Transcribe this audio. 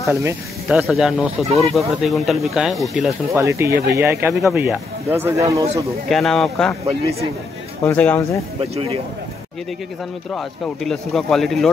कल में 10,902 रुपये प्रति क्विंटल बिका है। ऊटी लहसुन क्वालिटी ये भैया है, क्या बिका भैया? 10,902। क्या नाम आपका? बलवीर सिंह। कौन से गांव से? बचुलिया। ये देखिए किसान मित्रों, आज का ऊटी लहसुन का क्वालिटी लोड।